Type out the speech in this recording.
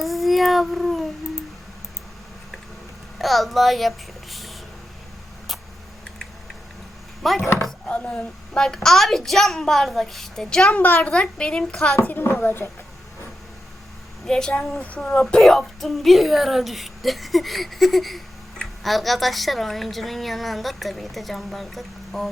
Yavrum. Allah yapıyoruz. Minecraft ananın. Bak abi, cam bardak işte. Cam bardak benim katilim olacak. Geçen gün şurada bir yaptım, bir yere düştü. Arkadaşlar, oyuncunun yanında tabii ki de cam bardak.